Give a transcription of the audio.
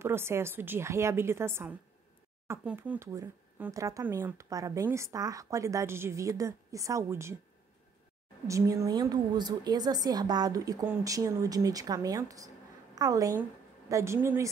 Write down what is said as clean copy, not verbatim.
Processo de reabilitação. Acupuntura, um tratamento para bem-estar, qualidade de vida e saúde. Diminuindo o uso exacerbado e contínuo de medicamentos, além da diminuição.